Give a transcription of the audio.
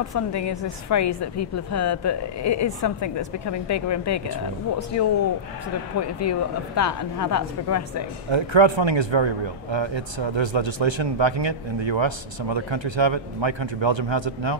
Crowdfunding is this phrase that people have heard, but it is something that's becoming bigger and bigger. What's your sort of point of view of that and how that's progressing? Crowdfunding is very real. There's legislation backing it in the US. Some other countries have it. My country, Belgium, has it now.